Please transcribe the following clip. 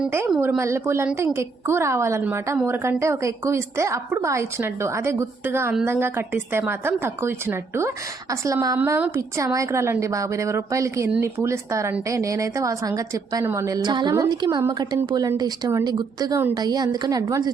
అంటే 3 మల్లెపూలు అంటే ఇంకెక్కువ రావాలన్నమాట. మూర కంటే ఒక ఎక్కువ ఇస్తే అప్పుడు బాగా ఇచ్చినట్టు, అదే గుత్తుగా అందంగా కట్టిస్తే మాత్రం తక్కువ ఇచ్చినట్టు. అసలు మా అమ్మ ఏమో పిచ్చి అమాయకురాలండి బాబు, 20 రూపాయలకి ఎన్ని పూలు ఇస్తారంటే. నేనైతే వాళ్ళ సంగతి చెప్పాను మొన్న. చాలా మందికి మా అమ్మ కట్టిన పూలు అంటే ఇష్టం అండి, గుత్తుగా ఉంటాయి, అందుకని అడ్వాన్స్.